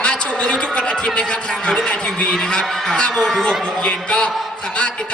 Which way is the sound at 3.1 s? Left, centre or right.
Centre.